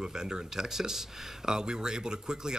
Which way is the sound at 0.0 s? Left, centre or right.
Right.